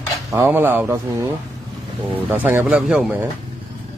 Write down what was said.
ဘာမှမလာဘူး။ဒါဆိုရင်ဟိုဒါဆိုင်ကယ်ပလက်ဖြုတ်မယ်။